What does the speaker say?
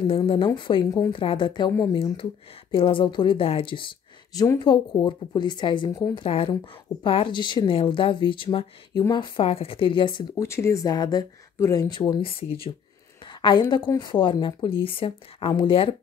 Fernanda não foi encontrada até o momento pelas autoridades. Junto ao corpo, policiais encontraram o par de chinelo da vítima e uma faca que teria sido utilizada durante o homicídio. Ainda conforme a polícia, a mulher